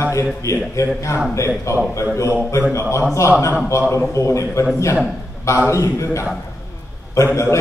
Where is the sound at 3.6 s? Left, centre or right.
Left.